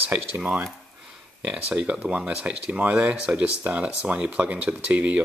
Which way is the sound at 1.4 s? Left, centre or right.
Right.